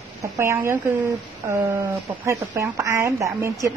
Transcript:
ទំពាំងយើងគឺប្រភេទទំពាំងផ្អែមដែលមានជាតិ។